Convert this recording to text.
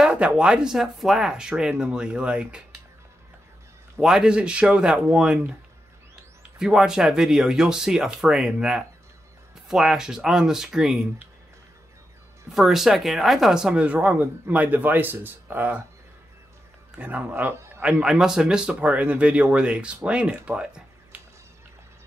About that? Why does that flash randomly? Like, why does it show that one? If you watch that video, you'll see a frame that flashes on the screen for a second. I thought something was wrong with my devices. And I must have missed a part in the video where they explain it, but.